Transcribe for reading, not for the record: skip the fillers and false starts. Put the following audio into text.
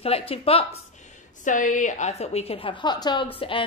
Collective box. So I thought we could have hot dogs and